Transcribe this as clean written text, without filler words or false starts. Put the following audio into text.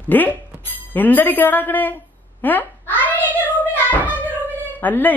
എന്തടി കേടാക്കണേ? അല്ല.